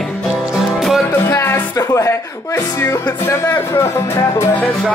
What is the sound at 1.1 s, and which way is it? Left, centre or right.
Music, left.